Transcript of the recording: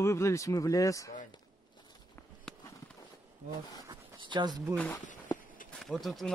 Выбрались мы в лес. Вот. Сейчас будем. Вот тут у